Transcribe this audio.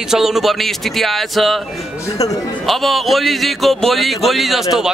चलाउनु पर्ने स्थिति आएछ। अब ओलीजीको बोली गोली जस्तो।